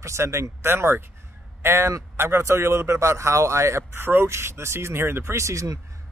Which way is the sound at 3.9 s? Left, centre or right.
Right.